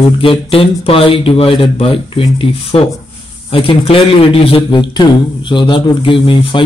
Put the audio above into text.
Would get 10 pi divided by 24. I can clearly reduce it with 2, so that would give me 5.